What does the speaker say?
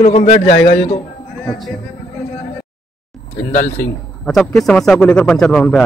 Kilo कम बैठ जाएगा ये तो। अच्छा। इंदल सिंह। अच्छा, आप किस समस्या को लेकर पंचायत भवन पे आए?